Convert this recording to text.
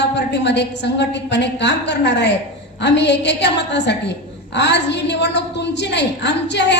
पार्टीमध्ये संघटितपणे काम करणार आहेत. आम्ही एकेका मतासाठी आज ही निवडणूक तुमची नाही, आमची आहे.